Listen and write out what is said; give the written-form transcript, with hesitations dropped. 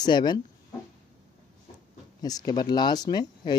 7, इसके बाद लास्ट में।